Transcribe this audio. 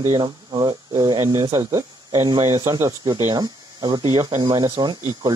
ചെയ്യണം? നമ്മൾ എന്നിന് സ്ഥലത്ത് n minus one substitute ചെയ്യണം. അപ്പോൾ T of n minus one equal.